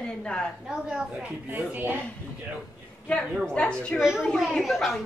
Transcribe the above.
And No girlfriend. Keep yours warm. You Yeah, that's true. You could probably.